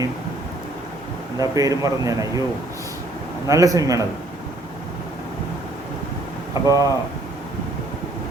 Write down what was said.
എന്താ പേരും മറന്നു ഞാൻ, അയ്യോ, നല്ല സിനിമയാണത്. അപ്പോൾ.